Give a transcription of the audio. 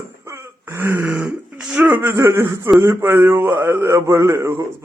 Что меня никто не понимает? Я болею, господи.